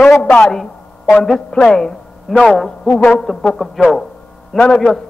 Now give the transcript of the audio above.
Nobody on this plane knows who wrote the book of Job. None of your